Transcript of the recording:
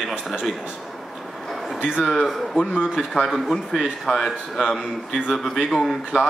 De nuestras vidas. Diese Unmöglichkeit und Unfähigkeit, diese Bewegungen klar